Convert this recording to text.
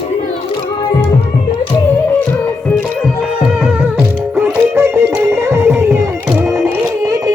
కోటి కోటి దండాలయ్యా కోనేటి.